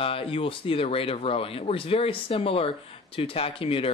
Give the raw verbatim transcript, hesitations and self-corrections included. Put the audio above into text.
Uh, you will see the rate of rowing. It works very similar to tachymeter.